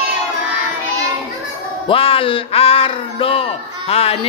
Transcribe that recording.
Wal ardo.